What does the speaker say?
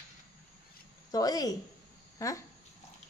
Dỗi gì? Hả?